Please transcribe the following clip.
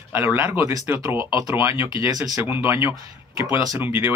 A lo largo de este otro año, que ya es el segundo año que puedo hacer un video.